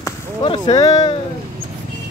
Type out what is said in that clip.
Oro se.